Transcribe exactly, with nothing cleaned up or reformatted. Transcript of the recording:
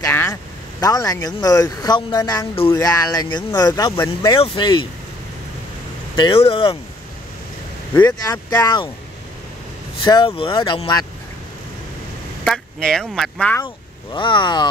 Cả đó là những người không nên ăn đùi gà, là những người có bệnh béo phì, tiểu đường, huyết áp cao, xơ vữa động mạch, tắc nghẽn mạch máu. Wow.